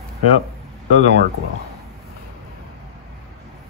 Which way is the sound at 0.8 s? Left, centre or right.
Right.